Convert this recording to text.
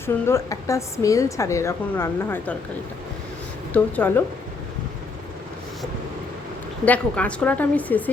সুন্দর একটা স্মেল ছাড়ে এরকম রান্না হয় তরকারিটা। তো চলো দেখো, কাঁচকলাটা আমি শেষে।